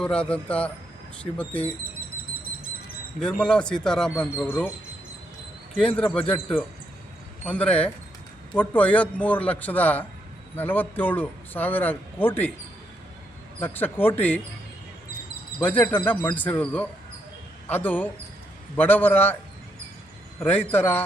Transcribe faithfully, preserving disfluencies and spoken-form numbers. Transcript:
ಅವರಾದಂಥ ಶ್ರೀಮತಿ ನಿರ್ಮಲಾ ಸೀತಾರಾಮನ್ರವರು ಕೇಂದ್ರ ಬಜೆಟ್ ಅಂದರೆ ಒಟ್ಟು ಐವತ್ತ್ಮೂರು ಲಕ್ಷದ ನಲವತ್ತೇಳು ಸಾವಿರ ಕೋಟಿ ಲಕ್ಷ ಕೋಟಿ ಬಜೆಟನ್ನು ಮಂಡಿಸಿರೋದು. ಅದು ಬಡವರ, ರೈತರ.